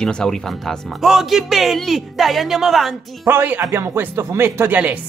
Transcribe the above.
Dinosauri fantasma. Oh, che belli! Dai, andiamo avanti! Poi abbiamo questo fumetto di Alessio.